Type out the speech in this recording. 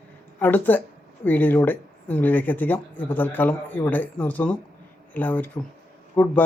അടുത്ത വീഡിയോയിലൂടെ നിങ്ങളിലേക്ക് എത്തിക്കാം. ഇപ്പോൾ തൽക്കാലം ഇവിടെ നിർത്തുന്നു. എല്ലാവർക്കും ഗുഡ് ബൈ.